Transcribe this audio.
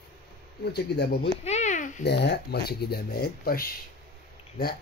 Maça gidelim babuy. Ne? Maça gidemeyin. Baş. Ne?